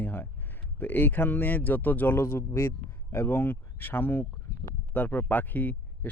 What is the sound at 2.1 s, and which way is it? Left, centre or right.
Speech, left.